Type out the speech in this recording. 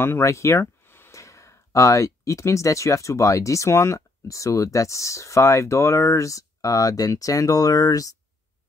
Right here. It means that you have to buy this one, so that's $5, then $10,